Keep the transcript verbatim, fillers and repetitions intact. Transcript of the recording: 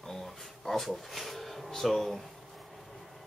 Or off of. So.